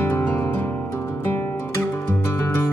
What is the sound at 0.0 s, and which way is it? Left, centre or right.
Music, left.